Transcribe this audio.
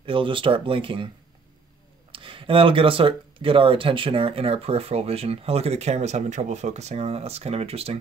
It'll just start blinking. And that'll get our attention in our peripheral vision. I look at the cameras having trouble focusing on it. That's kind of interesting.